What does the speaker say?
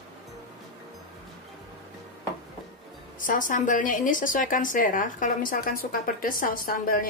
Saus sambalnya ini sesuaikan selera. Kalau misalkan suka pedas, saus sambalnya